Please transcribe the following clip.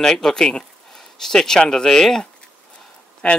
Neat looking stitch under there. And